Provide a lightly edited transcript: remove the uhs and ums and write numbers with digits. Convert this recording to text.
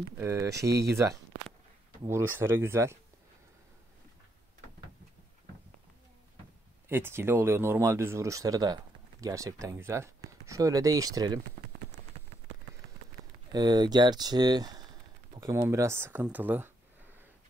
Şeyi güzel. Vuruşları güzel. Etkili oluyor. Normal düz vuruşları da gerçekten güzel. Şöyle değiştirelim. Gerçi Pokemon biraz sıkıntılı.